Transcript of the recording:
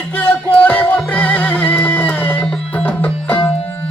கோழி ஒன்று.